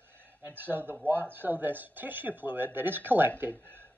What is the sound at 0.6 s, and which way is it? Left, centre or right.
Speech, right.